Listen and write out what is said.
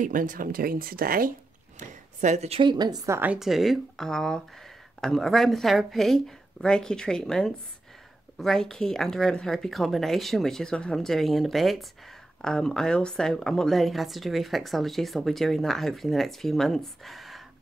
Treatment I'm doing today. So the treatments that I do are aromatherapy, Reiki treatments, Reiki and aromatherapy combination, which is what I'm doing in a bit. I'm learning how to do reflexology, so I'll be doing that hopefully in the next few months.